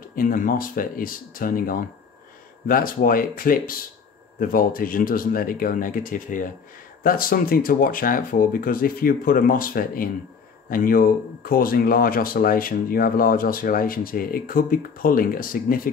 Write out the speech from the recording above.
in the MOSFET is turning on. That's why it clips the voltage and doesn't let it go negative here. That's something to watch out for, because if you put a MOSFET in and you're causing large oscillations, you have large oscillations here, it could be pulling a significant